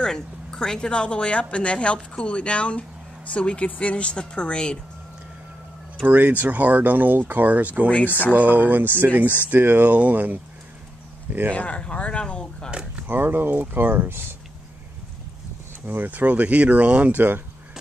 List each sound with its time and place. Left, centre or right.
0.0 s speech: centre
6.0 s speech: right
11.5 s speech: left
13.0 s speech: right
15.9 s speech: right